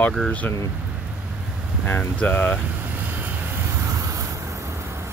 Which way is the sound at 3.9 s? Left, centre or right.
Right.